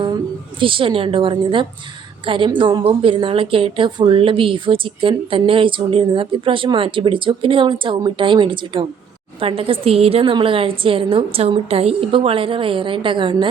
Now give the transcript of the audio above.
Fish തന്നെയാണ് പറഞ്ഞത്. കാര്യം നോമ്പും പെരുന്നാളൊക്കെ ആയിട്ട് full beef chicken തന്നെ കഴിച്ചുകൊണ്ടിരുന്നത്. അപ്പോൾ ഇപ്രാവശ്യം മാറ്റി പിടിച്ചു. പിന്നെ നമ്മൾ ചൗമിഠായി മേടിച്ചിട്ടോ. പണ്ടൊക്കെ സ്ഥിരം നമ്മൾ കഴിച്ചായിരുന്നു ചൗമിഠായി. ഇപ്പോൾ വളരെ റെയറായിട്ടാണ് കാണുന്നത്.